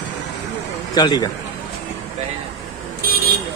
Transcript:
चल ठीक है।